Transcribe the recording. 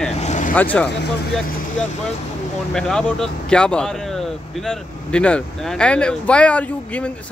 अच्छा। We are going on Mehrab Hotel. क्या बात है। Dinner. Dinner. And why are you giving?